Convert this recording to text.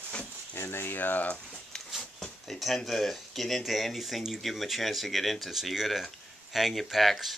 And they tend to get into anything you give them a chance to get into. So you gotta hang your packs.